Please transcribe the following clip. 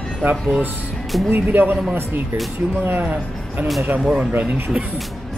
Tapos, kung bumibili ako ng mga sneakers, yung mga ano na siya, more on running shoes.